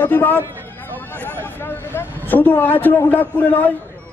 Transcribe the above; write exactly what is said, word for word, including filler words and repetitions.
প্রতিবাদ শুধু আজ রঘুনাথপুরে নয়।